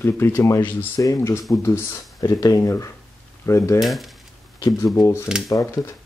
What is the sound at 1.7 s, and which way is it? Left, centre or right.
Speech, left.